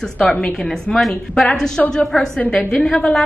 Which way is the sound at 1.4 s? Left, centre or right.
Centre.